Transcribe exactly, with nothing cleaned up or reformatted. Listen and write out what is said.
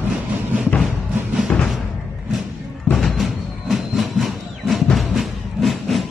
(no speech)